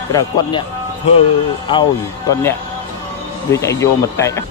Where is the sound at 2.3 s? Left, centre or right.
Centre.